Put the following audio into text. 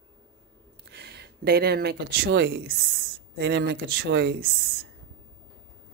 They didn't make a choice. They didn't make a choice.